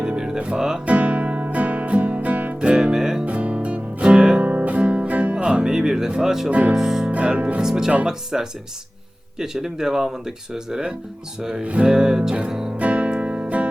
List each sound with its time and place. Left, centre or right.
0.3 s speech: right
0.9 s music: right
2.6 s music: right
2.9 s music: centre
3.2 s music: right
4.4 s music: right; by 6.1 s centre
6.1 s speech: centre
6.5 s speech: right
6.7 s speech: centre
7.3 s speech: right
7.6 s speech: centre
12.5 s music: centre
12.7 s music: right